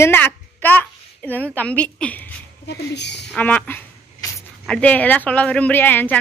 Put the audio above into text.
இது வந்து அக்கா, இது வந்து தம்பி. ஆமாம், அடுத்து எதாவது சொல்ல விரும்புறியா என் சேனல்?